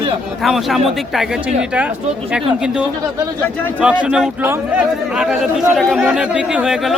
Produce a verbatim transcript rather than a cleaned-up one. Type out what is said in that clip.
থাম- সামুদ্রিক টাইগার চিংড়িটা এখন কিন্তু অকশনে উঠলো, আট হাজার দুশো টাকা মনে বিক্রি হয়ে গেল।